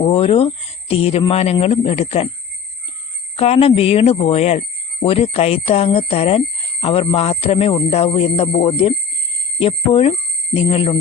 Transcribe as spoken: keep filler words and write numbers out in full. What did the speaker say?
ഓരോ തീരുമാനങ്ങളും എടുക്കാൻ. കാരണം വീണു പോയാൽ ഒരു കൈത്താങ്ങ് തരാൻ അവർ മാത്രമേ ഉണ്ടാവൂ എന്ന ബോധ്യം എപ്പോഴും നിങ്ങളിലുണ്ട്.